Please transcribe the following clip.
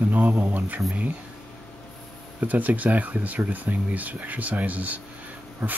A novel one for me, but that's exactly the sort of thing these exercises are.